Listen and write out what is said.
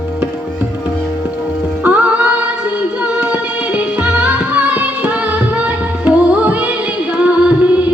আজি জলের শাখায় শাখায় কোয়েল গাহে।